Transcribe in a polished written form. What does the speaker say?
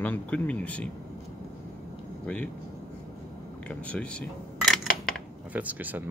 Demande beaucoup de minutie. Vous voyez? Comme ça ici. En fait, ce que ça demande,